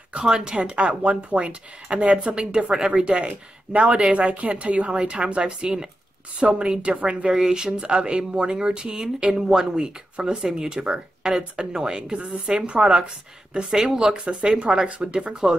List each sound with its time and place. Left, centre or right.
0.2 s speech: right
7.3 s speech: centre
13.7 s speech: centre
13.9 s speech: right